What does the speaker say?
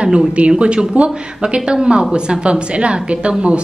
Nổi tiếng của Trung Quốc. Và cái tông màu của sản phẩm sẽ là cái tông màu.